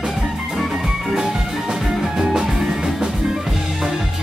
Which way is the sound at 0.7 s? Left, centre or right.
Centre.